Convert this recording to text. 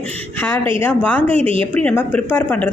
Hair dye தான். வாங்க, இதை எப்படி நம்ம ப்ரிப்பேர் பண்ணுறது.